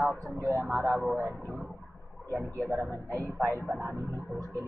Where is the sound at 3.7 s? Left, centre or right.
Right.